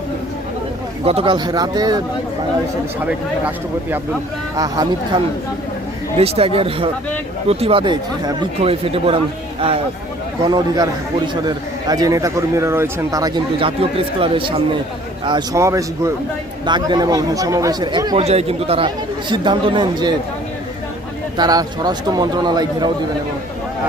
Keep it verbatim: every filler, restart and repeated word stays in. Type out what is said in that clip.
গতকাল রাতে বাংলাদেশের সাবেক রাষ্ট্রপতি আব্দুল আহ, হামিদ খান দেশত্যাগের প্রতিবাদে আহ, বিক্ষোভে ফেটে পড়েন আহ, গণ অধিকার পরিষদের আহ, যে নেতাকর্মীরা রয়েছেন, তারা কিন্তু জাতীয় প্রেস ক্লাবের সামনে আহ, সমাবেশ গ- ডাক দেন এবং সমাবেশের এক পর্যায়ে কিন্তু তারা সিদ্ধান্ত নেন যে তারা স্বরাষ্ট্র মন্ত্রণালয় ঘেরাও দিবেন এবং।